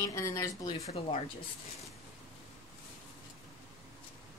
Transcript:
And then there's blue for the largest.